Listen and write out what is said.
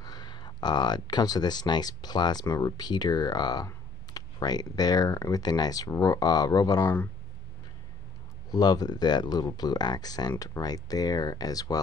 It comes with this nice plasma repeater right there with a nice robot arm. Love that little blue accent right there, as well.